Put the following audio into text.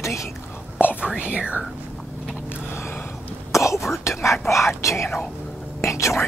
Over here. Go over to my vlog channel and join.